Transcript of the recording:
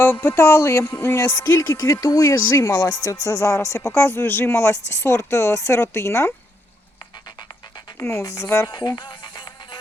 Питали, скільки квітує жимолость. Оце зараз я показую жимолость сорт сиротина. Ну, зверху.